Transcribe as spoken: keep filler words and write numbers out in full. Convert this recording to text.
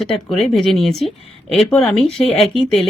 Type করে ভেজে নিয়েছি। এরপর আমি সেই একই তেলে।